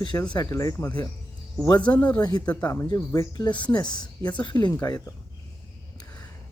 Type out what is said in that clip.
सॅटेलाईटमध्ये वजनरहितता म्हणजे वेटलेसनेस याचं फिलिंग काय येतं?